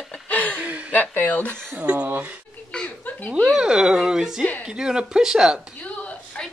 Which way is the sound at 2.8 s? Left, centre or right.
Left.